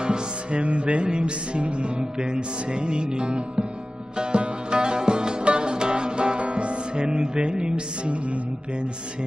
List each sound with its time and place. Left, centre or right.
0.0 s music: right
0.6 s music: right